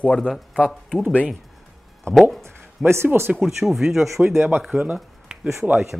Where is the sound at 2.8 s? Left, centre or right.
Right.